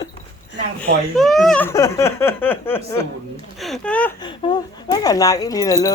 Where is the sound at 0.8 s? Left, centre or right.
Centre.